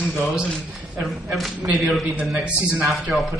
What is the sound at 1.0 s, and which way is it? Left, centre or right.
Speech, centre.